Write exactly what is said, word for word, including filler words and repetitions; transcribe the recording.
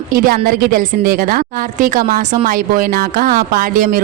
ఇది అందరికీ తెలిసిందే కదా. కార్తీక మాసం అయిపోయినాక పాడ్యమి.